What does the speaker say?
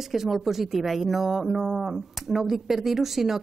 Que és molt positiva i no ho dic per dir-ho, sinó.